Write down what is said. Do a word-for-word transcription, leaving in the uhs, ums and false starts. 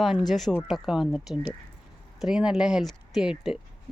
അഞ്ചോ ഷൂട്ടൊക്കെ വന്നിട്ടുണ്ട്. ഇത്രയും നല്ല ഹെൽത്തി ആയിട്ട്.